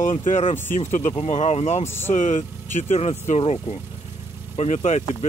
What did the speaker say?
Волонтерам, всім, хто допомагав нам з 2014 року. Пам'ятайте,